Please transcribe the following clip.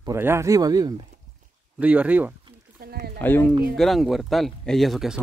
Por allá arriba viven, ve. Río arriba. Hay un gran huertal. ¿Y eso qué son?